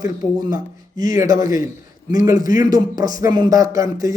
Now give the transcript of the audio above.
പോകുന്ന ഈ ഇടവകയിൽ നിങ്ങൾ വീണ്ടും പ്രശ്നമുണ്ടാക്കാൻ.